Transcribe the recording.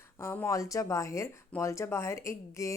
मॉलच्या बाहेर एक.